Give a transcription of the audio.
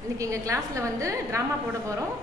இன்னைக்கு எங்கள் கிளாஸில் வந்து ட்ராமா போட போகிறோம்.